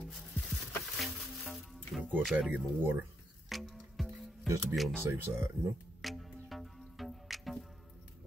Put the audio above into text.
And of course, I had to get my water just to be on the safe side, you know?